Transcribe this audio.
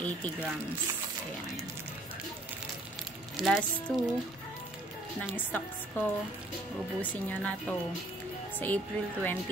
80 grams. Ayan. Last two ng stocks ko. Ubusin nyo na to. Sa April 20.